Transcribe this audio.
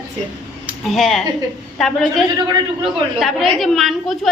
হ্যাঁ, তারপরে হচ্ছে ছোট ছোট করে টুকরো করলো, তারপরে হচ্ছে মানকচু।